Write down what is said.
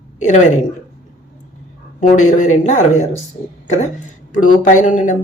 22. 3 22 66 వస్తుంది కదా. ఇప్పుడు పైన ఉన్న నెంబర్.